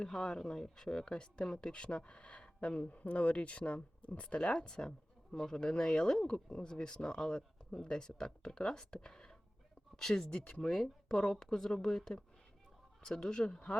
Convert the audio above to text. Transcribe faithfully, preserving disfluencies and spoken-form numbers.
Гарно, якщо якась тематична ем, новорічна інсталяція, може, не на ялинку, звісно, але десь отак прикрасити, чи з дітьми поробку зробити. Це дуже гарно.